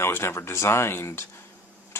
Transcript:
It was never designed to